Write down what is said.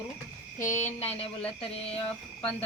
हे नाही नाही बोलत तरी 15.